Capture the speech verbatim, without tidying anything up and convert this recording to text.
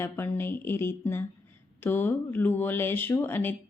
આપણને એ રીતના. તો લુવો લેશું અને.